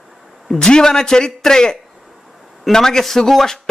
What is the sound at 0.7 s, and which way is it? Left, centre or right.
A man's voice, centre.